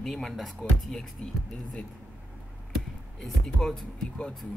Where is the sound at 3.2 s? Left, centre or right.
Centre.